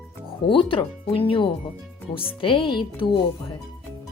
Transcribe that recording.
Хутро у нього густе і довге.